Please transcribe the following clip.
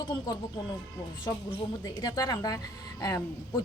এরকম করবো কোনো সব গ্রুপের মধ্যে, এটা তো আর আমরা।